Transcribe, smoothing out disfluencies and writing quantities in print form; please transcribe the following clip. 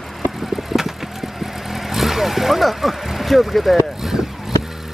ほんなら、気をつけて。